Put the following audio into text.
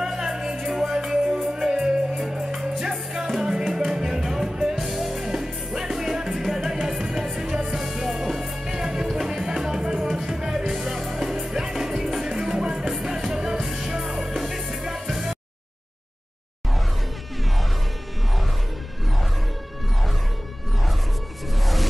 I need you and you only. Just call on me when you're lonely. When we are together, yes, the blessing just a flow. Me and you will live and love and watch the baby grow. Like the things you do and the special love you show. This you got to know.